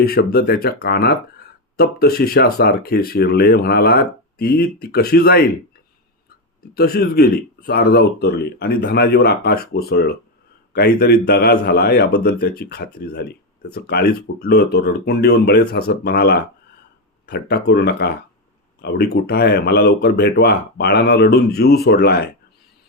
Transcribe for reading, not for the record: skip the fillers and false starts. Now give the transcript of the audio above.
शब्द त्याच्या कानात तप्त शिशासारखे शिरले. म्हणाला, ती ती कशी जाईल? ती तशीच गेली. सारजा उतरली आणि धनाजीवर आकाश कोसळलं. काहीतरी दगा झाला याबद्दल त्याची खात्री झाली. त्याचं काळीज फुटलं. तो रडकुंडी येऊन बळेच हसत म्हणाला, थट्टा करू नका. आवडी कुठं आहे? मला लवकर भेटवा. बाळांना रडून जीव सोडला आहे.